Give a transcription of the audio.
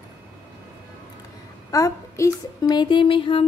अब इस मैदे में हम